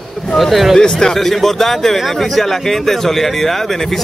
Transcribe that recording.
Pues es importante, beneficia a la gente, solidaridad, beneficia.